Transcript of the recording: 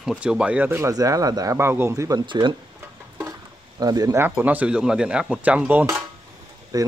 1,7 triệu tức là giá là đã bao gồm phí vận chuyển. Điện áp của nó sử dụng là điện áp 100V. Thì